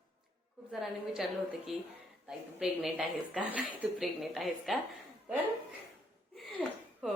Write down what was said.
खूप जणांनी विचारलं होतं की ताई तू प्रेग्नेंट आहेस का, ताई तू प्रेग्नेंट आहेस का? तर हो.